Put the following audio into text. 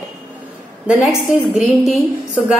The next is green tea. So